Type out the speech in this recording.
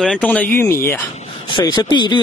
有人种的玉米，水是碧绿。